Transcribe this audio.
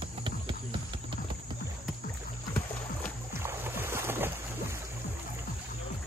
(no speech)